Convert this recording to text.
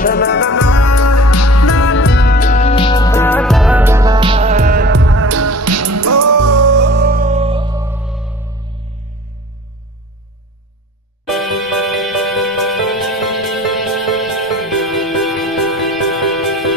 Na na na.